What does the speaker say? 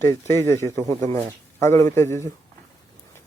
થઈ જશે તો હું તમે આગળ બતાવી દેજો.